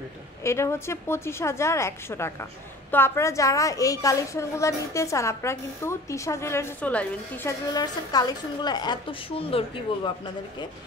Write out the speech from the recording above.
এটা হচ্ছে 25,100 টাকা। তো আপনারা যারা এই কালেকশনগুলো নিতে চান আপনারা কিন্তু তিশা জুয়েলার্সে চলে আসবেন। তিশা জুয়েলার্সের কালেকশনগুলো এত সুন্দর, কি বলবো আপনাদেরকে।